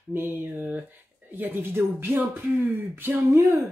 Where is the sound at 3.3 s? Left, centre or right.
Right.